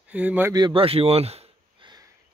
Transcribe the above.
It might be a brushy one.